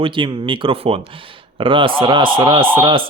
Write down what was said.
Потім мікрофон. Раз, раз, раз, раз.